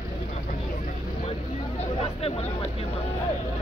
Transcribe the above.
First time.